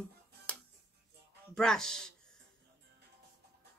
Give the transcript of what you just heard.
Brush.